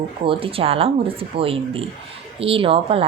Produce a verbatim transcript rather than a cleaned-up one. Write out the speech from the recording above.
కోతి చాలా మురిసిపోయింది. ఈ లోపల.